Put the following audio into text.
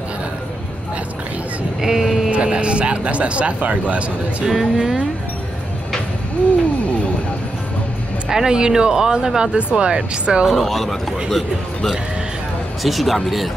That's crazy. Hey. It's got that that's that sapphire glass on it too. Ooh. I know you know all about this watch, so. I know all about this watch. Look, look. Since you got me this,